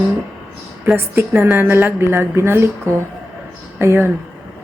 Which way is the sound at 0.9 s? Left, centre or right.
Right.